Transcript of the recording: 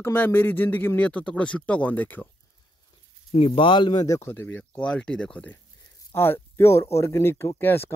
मैं मेरी जिंदगी में नहीं तो तकड़ो सिट्टो कोन देख्यो। बाल में देखो थे भैया, क्वालिटी देखो थे, आ pure organic cash.